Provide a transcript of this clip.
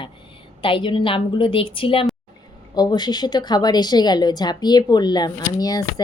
তাই জন্য নামগুলো দেখছিলাম। অবশেষে তো খাবার এসে গেল, ঝাঁপিয়ে পড়লাম আমি আর।